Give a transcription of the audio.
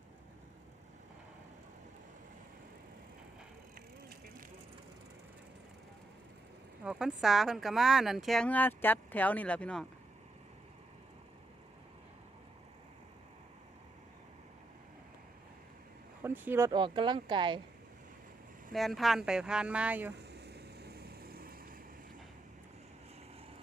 ออกพรรษาเพิ่นก็มานั่นแข่งเฮือจัดแถวนี่แหละพี่น้อง คนขี่รถออกกำลังกาย แล่นผ่านไปผ่านมาอยู่